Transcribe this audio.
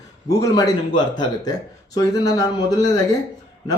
Google ಮಾಡಿ, ನಿಮಗೂ ಅರ್ಥ ಆಗುತ್ತೆ. ಸೊ ಇದನ್ನು ನಾನು ಮೊದಲನೇದಾಗಿ ನಮ್ಮ